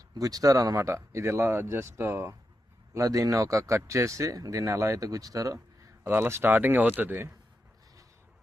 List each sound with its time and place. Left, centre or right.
0.2 s speech: right
0.9 s speech: right
6.1 s speech: right